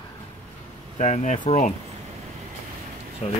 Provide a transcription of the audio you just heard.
Down there for on. So the